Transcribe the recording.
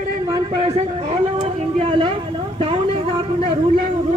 1% all over ఇండియాలో టౌనే కాకుండా rural.